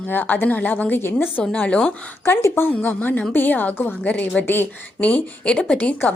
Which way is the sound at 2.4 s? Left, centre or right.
Left.